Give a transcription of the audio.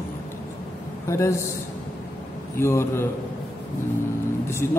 Whereas your this is